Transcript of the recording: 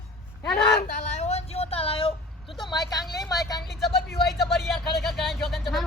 હેડો. તાલ આયો ને જીવો તાલ આયો. તું તો માય કાંગલી, માય કાંગલી જબર બીવાઈ જબર યાર, ખરેખર ગાયન છોકન જબર.